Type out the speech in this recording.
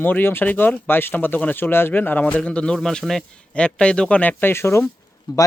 মরিয়ম শাড়িঘর 22 নম্বর দোকানে চলে আসবেন। আর আমাদের কিন্তু নূর ম্যানশনে একটাই দোকান, একটাই শোরুম।